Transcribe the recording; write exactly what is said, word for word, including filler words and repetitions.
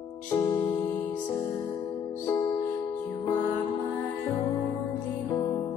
Jesus, you are my only hope.